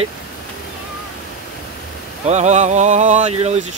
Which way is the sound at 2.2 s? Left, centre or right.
Right.